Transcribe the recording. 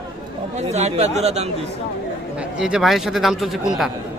4-5 জোড়া দাম দিয়েছি। হ্যাঁ, এই যে ভাইয়ের সাথে দাম চলছে কোনটা?